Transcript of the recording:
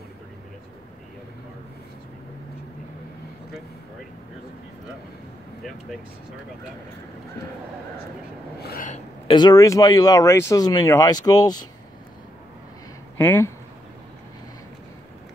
20, 30 minutes with the other car. Needs to speak with. Should be Okay. Alrighty. Here's the key for that one. Yeah, thanks. Sorry about that one. I figured it was a solution. Is there a reason why you allow racism in your high schools? Hmm?